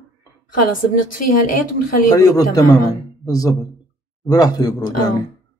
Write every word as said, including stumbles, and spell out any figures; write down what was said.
خلص بنطفيها لقيت وبنخليه يبرد, خليه يبرد تماما. تماما بالضبط، براحته يبرد. آه. يعني.